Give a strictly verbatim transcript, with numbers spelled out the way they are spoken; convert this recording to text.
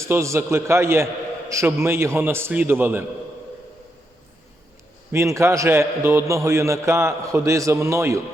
Христос закликає, щоб ми Його наслідували. Він каже до одного юнака: "Ходи за мною".